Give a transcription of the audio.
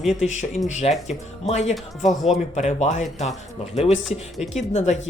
Що Injective має вагомі переваги та можливості, які надає.